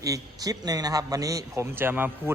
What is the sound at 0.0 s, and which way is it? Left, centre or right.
A man's voice, centre.